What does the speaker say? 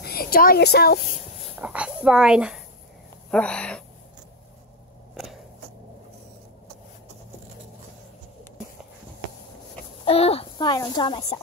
Draw yourself. Fine. Ugh, fine, I'll draw myself.